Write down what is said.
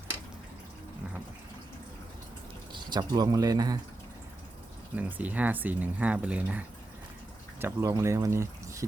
นะครับ จับรวมกันเลยนะฮะ145415ไปเลยนะ จับรวมกันเลยวันนี้คิด